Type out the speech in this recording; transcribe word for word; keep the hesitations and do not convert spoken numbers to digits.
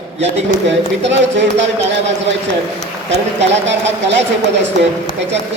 या ठिकाणी होतोय. मित्रांनो, जोरदार टाळ्या वाजवायच्या आहेत, कारण कलाकार हा कला झोपत असतो. त्याच्यात.